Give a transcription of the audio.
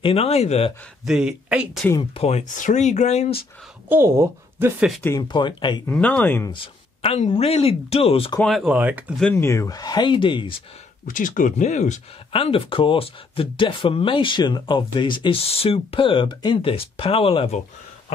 In either the 18.3 grains or the 15.89s. And really does quite like the new Hades, which is good news. And of course, the deformation of these is superb in this power level.